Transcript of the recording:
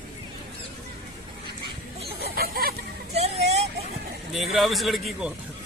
देख रहे हो आप इस लड़की को।